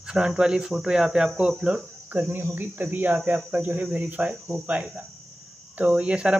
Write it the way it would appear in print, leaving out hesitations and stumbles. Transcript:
Front वाली photo यहाँ पे आपको अपलोड करनी होगी, तभी यहाँ पे आपका जो है वेरीफाई हो पाएगा। तो ये सारा।